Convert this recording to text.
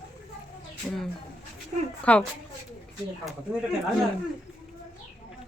খাও। তুমি এটা খেয়ে নাও।